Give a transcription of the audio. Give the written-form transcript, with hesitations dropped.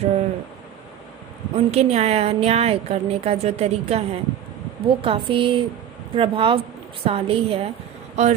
उनके न्याय करने का जो तरीका है वो काफ़ी प्रभावशाली है। और।